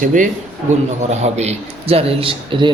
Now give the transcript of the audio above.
হিসেবে গণ্য করা হবে, যা রেল।